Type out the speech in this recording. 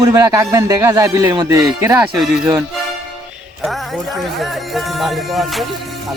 দুপুরবেলা কাকবেন দেখা যায় বিলের মধ্যে, কেরা আসে ওই দুইজন? মালিকও আছে।